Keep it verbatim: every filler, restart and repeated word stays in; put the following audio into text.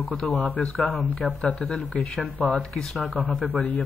को, तो वहाँ पे उसका हम क्या बताते थे, लोकेशन पाथ किस तरह कहाँ पे पड़ी है।